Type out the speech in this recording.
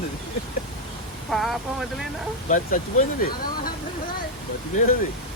పాపం వదిలేనా? చచ్చిపోయింది ఇది. బతిలేదు.